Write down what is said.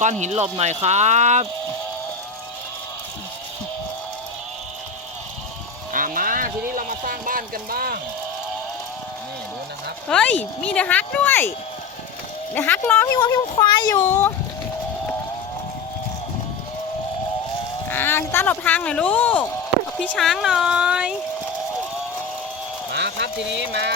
ก้อนหินหลบหน่อยครับ มาทีนี้เรามาสร้างบ้านกันบ้าง นี่ดูนะครับ เฮ้ย มี The Hulk ด้วย The Hulk รอพี่วัวพี่ควายอยู่ ชิต้าหลบทางหน่อยลูกหลบพี่ช้างหน่อย มาครับทีนี้มา